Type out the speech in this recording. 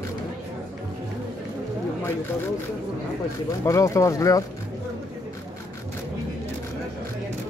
Мою, пожалуйста. Спасибо. Пожалуйста, ваш взгляд.